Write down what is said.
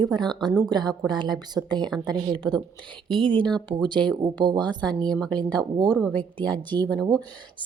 ದೇವರ ಅನುಗ್ರಹ ಕೂಡ ಲಭಿಸುತ್ತೆ ಅಂತಲೇ ಹೇಳ್ಬೋದು. ಈ ದಿನ ಪೂಜೆ, ಉಪವಾಸ ನಿಯಮಗಳಿಂದ ಓರ್ವ ವ್ಯಕ್ತಿಯ ಜೀವನವು.